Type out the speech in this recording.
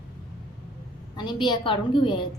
आणि बिया काढून घेऊया.